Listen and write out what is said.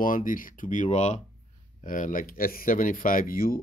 Want this to be raw, like S75U.